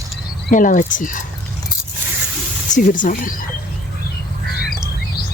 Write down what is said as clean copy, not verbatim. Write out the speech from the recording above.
ఎలా వచ్చింది చిగురు చూడండి.